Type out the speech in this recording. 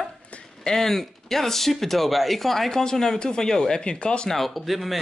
En ja, dat is super dope. Hij kwam zo naar me toe van, yo, heb je een kast? Nou, op dit moment.